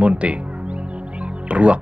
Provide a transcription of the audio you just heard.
Monte. Beruak.